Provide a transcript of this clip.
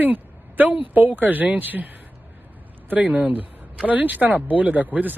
Tem tão pouca gente treinando? Para a gente estar na bolha da corrida,